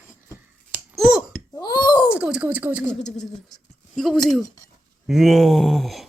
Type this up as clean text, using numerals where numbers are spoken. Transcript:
오! 오! 잠깐만, 잠깐만, 잠깐만, 잠깐만, 잠깐만, 잠깐만. 이거 보세요. 우와.